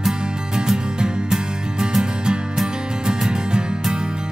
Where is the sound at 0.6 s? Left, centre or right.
Centre.